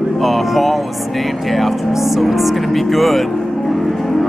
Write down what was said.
Hall is named after, so it's going to be good.